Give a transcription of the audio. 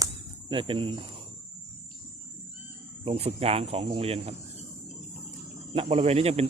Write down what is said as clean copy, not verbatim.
ได้เป็น โรงฝึกงานของโรงเรียนครับณบริเวณนี้ยังเป็น